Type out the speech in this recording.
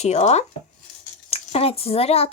Evet, zarı.